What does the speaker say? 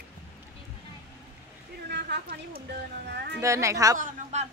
พี่ดูนะคะคราวนี้ผมเดินแล้วนะ เดินไหนครับ น้องปาม